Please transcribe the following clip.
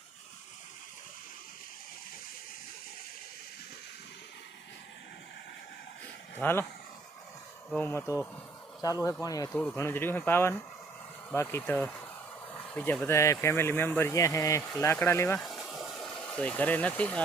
તો હાલો, ઘઉંમાં તો ચાલુ છે પાણી, હવે થોડું ઘણું જ રહ્યું છે પાવાનું. બાકી તો બીજા બધા ફેમિલી મેમ્બર જ્યાં છે લાકડા લેવા, તો એ ઘરે નથી.